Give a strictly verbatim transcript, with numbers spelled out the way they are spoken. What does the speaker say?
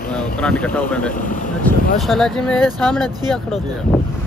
Current इकट्ठा हो वेंदे। अच्छा माशाअल्लाह जी, मैं सामने थी खड़ोते।